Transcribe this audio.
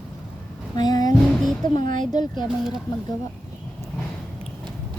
May hangin dito, mga idol, kaya mahirap maggawa.